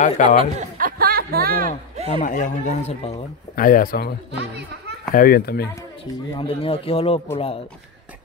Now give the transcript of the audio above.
Cabal. No, pero, cama, ellas son de San Salvador. Ah, ya son. Sí. Allá viven también. Sí, han venido aquí solo por la...